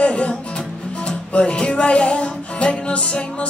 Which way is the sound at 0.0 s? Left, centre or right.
Left.